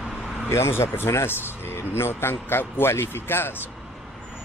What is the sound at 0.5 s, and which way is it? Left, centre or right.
A man's voice, left.